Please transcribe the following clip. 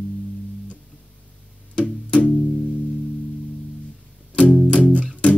(no speech)